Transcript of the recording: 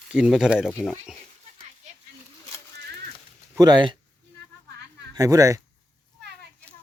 กินบ่เท่าใดดอกพี่น้อง ผู้ใด ให้ผู้ใด